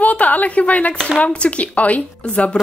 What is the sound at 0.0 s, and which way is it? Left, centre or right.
A woman's voice, left.